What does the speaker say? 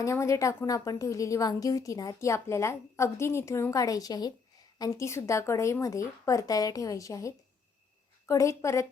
पाण्यामध्ये टाकून आपण ठेवलेली वांगी होती ना, ती आपल्याला अगदी निथळून काढायची आहेत आणि तीसुद्धा कढईमध्ये परतायला ठेवायची आहेत. कढईत परत.